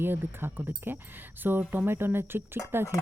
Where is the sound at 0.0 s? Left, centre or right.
Right.